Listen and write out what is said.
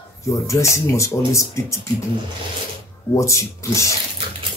Your dressing must always speak to people what you preach.